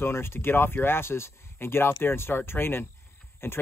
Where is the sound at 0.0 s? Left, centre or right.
Left.